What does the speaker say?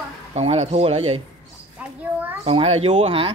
Bà ngoại là thua là cái gì? Là vua. Bà ngoại là vua hả?